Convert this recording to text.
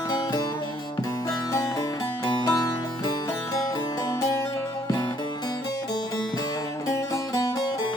(no speech)